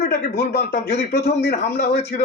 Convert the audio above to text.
এটাকে ভুল মানতাম যদি প্রথম দিন হামলা হয়েছিল।